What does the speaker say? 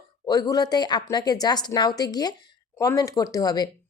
ওইগুলোতে আপনাকে জাস্ট নাওতে গিয়ে কমেন্ট করতে হবে।